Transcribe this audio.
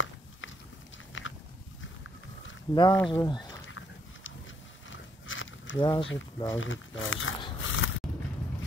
Пляжи. Пляжи, пляжи, пляжи.